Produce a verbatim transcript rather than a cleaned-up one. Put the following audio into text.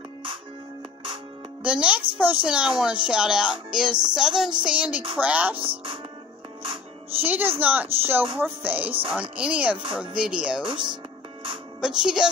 The next person I want to shout out is Southern Sandy Crafts. She does not show her face on any of her videos, but she does.